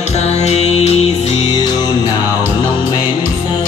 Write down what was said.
Tay diều nào nồng men say.